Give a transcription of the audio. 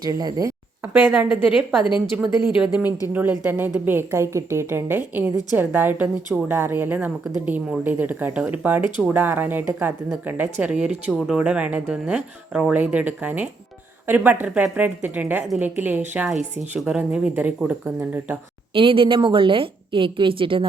ഉള്ളത്. അപ്പോൾ ഏതാണ്ട് ഇതൊരു 15 മുതൽ 20 മിനിറ്റിന്റെ ഉള്ളിൽ തന്നെ ഇത് ബേക്കായി കിട്ടിയിട്ടുണ്ട്. ഇനി ഇത് ചെറുതായിട്ടൊന്ന് ചൂടാറിയാൽ നമുക്കിത് ഡീമോൾഡ് ചെയ്തെടുക്കാം കേട്ടോ. ഒരുപാട് ചൂടാറാനായിട്ട് കാത്തു നിൽക്കണ്ട, ചെറിയൊരു ചൂടോടെ വേണം ഇതൊന്ന് റോൾ ചെയ്തെടുക്കാൻ. ഒരു ബട്ടർ പേപ്പർ എടുത്തിട്ടുണ്ട്. അതിലേക്ക് ലേശം ഐസിങ് ഷുഗർ ഒന്ന് വിതറി കൊടുക്കുന്നുണ്ട് കേട്ടോ. ഇനി ഇതിന്റെ മുകളിൽ കേക്ക് വെച്ചിട്ട്